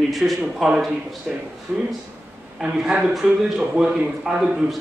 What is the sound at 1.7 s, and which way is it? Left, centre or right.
A man's voice, centre.